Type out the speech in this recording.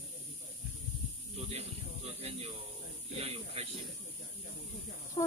昨天有一样有开心吗？